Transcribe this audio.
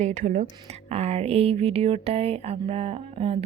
Late হলো। আর এই ভিডিওটায় আমরা।